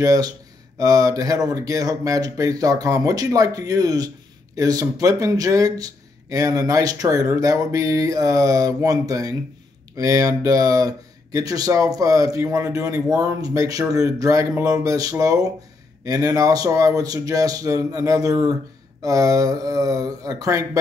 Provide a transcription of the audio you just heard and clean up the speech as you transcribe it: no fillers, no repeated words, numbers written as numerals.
Suggest to head over to gethookedmagicbaits.com. What you'd like to use is some flipping jigs and a nice trailer. That would be one thing. And get yourself, if you want to do any worms, make sure to drag them a little bit slow. And then also I would suggest another a crankbait.